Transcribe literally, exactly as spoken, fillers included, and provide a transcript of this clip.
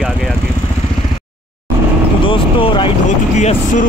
आगे आगे। तो दोस्तों राइड हो चुकी है शुरू।